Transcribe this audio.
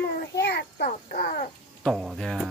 Tom tiag.